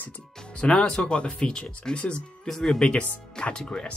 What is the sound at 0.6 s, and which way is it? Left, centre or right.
Speech, centre.